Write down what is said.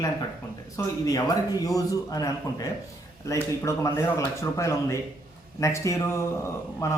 Plan కట్టుకుంటే. So ఇది ఎవరికి యూజ్ అని అనుకుంటే, లైక్ ఇప్పుడు మన దగ్గర 1 లక్ష రూపాయలు ఉంది. నెక్స్ట్ ఇయర్ మనం